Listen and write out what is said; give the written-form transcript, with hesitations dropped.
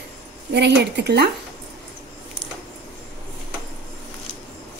விறகு எடுத்துக்கலாம்.